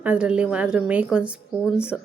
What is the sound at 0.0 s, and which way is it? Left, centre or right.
A woman's voice, centre.